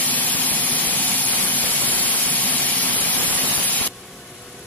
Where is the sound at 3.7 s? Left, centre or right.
Left.